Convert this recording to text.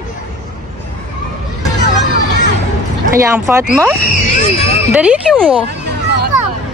अयाम फातिमा डरी क्यों हो?